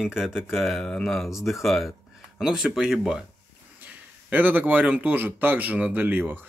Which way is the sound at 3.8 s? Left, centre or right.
Right.